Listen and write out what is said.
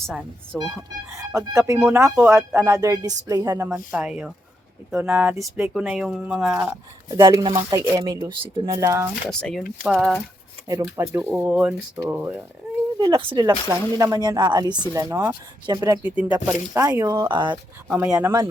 So, magkape muna ako at another displayhan naman tayo. Ito na, display ko na yung mga galing naman kay Emilus. Ito na lang. Tapos ayun pa. Meron pa doon. So, relax, relax lang. Hindi naman yan aalis sila, no? Siyempre, nagtitinda pa rin tayo at mamaya naman.